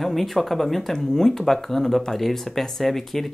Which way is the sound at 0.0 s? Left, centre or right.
Centre.